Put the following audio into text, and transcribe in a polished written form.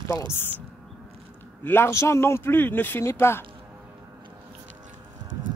Dépenses. L'argent non plus ne finit pas.